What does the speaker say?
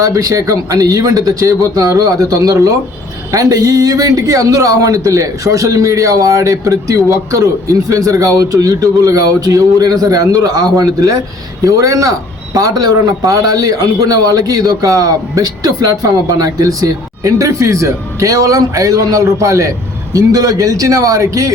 అభిషేకం అనే ఈవెంట్ అయితే చేయబోతున్నారు అతి తొందరలో. అండ్ ఈ ఈవెంట్కి అందరూ ఆహ్వానితులే. సోషల్ మీడియా వాడే ప్రతి ఒక్కరు, ఇన్ఫ్లుయెన్సర్ కావచ్చు, యూట్యూబర్లు కావచ్చు, ఎవరైనా సరే అందరూ ఆహ్వానితులే. ఎవరైనా పాటలు ఎవరైనా పాడాలి అనుకునే వాళ్ళకి ఇది ఒక బెస్ట్ ప్లాట్ఫామ్ అబ్బా నాకు తెలిసి. ఎంట్రీ ఫీజు కేవలం 500 రూపాయలే. ఇందులో గెలిచిన వారికి